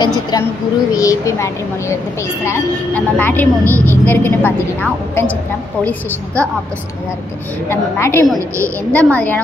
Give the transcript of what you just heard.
ஒட்டன்சத்திரம் குரு VIP மேட்ரிமோனிலேருந்து பேசுகிறேன். நம்ம matrimony எங்கே இருக்குதுன்னு பார்த்தீங்கன்னா ஒட்டன்சத்திரம் போலீஸ் ஸ்டேஷனுக்கு ஆப்போசிட்டில் தான் இருக்குது. நம்ம மேட்ரிமோனிக்கு எந்த மாதிரியான